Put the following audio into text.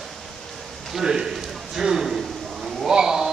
3, 2, 1.